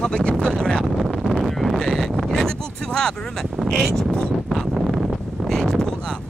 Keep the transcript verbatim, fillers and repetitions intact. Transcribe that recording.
But get further out. Yeah, yeah. You don't have to pull too hard, but remember, edge, pull up. Edge, pull up.